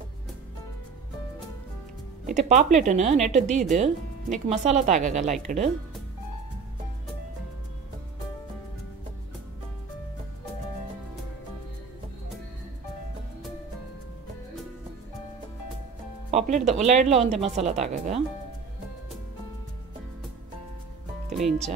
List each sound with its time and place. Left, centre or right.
2.2 s speech: right
16.3 s speech: right